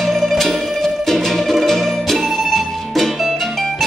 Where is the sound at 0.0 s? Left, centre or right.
Centre.